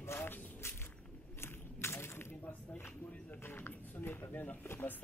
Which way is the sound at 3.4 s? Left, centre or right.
Left.